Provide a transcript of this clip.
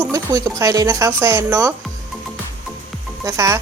ไม่คุยกับใครเลยนะคะ แฟนเนาะ นะคะ